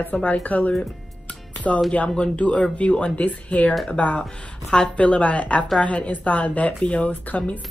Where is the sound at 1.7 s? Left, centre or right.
Centre.